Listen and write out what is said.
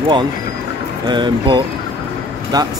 One, but that's